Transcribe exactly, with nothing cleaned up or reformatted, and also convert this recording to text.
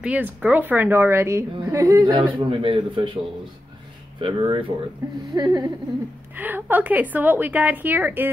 Be his girlfriend already. That was when we made it official. It was February fourth. Okay, so what we got here is